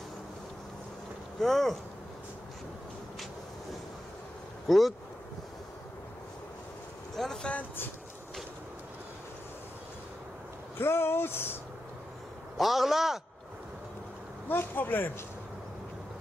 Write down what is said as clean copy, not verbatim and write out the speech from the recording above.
Go. Good. Elephant. Close. Bağla. No problem.